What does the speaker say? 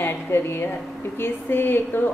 Add करिए, क्योंकि इससे एक तो।